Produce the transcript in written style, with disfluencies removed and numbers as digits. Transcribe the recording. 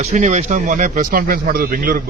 ಅಶ್ವಿನಿ ವೈಷ್ಣವ್ ಮೊನ್ನೆ press conference ಮಾಡಿದ್ರು ಬೆಂಗಳೂರಿಗೆ.